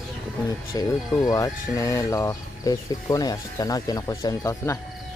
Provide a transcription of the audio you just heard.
Kuv tus niam tsev wb kuj ua tsi ne los pe sib kuab ne yom, cov no ces no qhuav sawv ntxov xwb na.